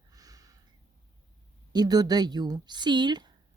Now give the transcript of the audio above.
І додаю сіль.